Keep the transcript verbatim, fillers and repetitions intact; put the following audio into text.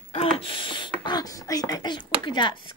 Ah, ah, I, I, I, look at that.